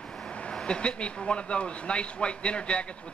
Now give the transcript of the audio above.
To fit me for one of those nice white dinner jackets with